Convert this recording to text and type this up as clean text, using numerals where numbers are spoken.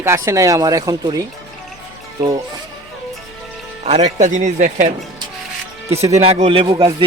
আসে নাই আমার এখন তরি। তো আর একটা জিনিস দেখেন, কিছুদিন আগেও লেবু গাছ।